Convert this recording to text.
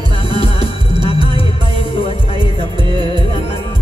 มา หากอ้ายไปตัวใจเสมอ